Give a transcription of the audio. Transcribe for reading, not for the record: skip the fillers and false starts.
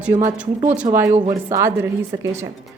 રાજ્યોમાં છૂટો છવાયો વરસાદ રહી શકે છે.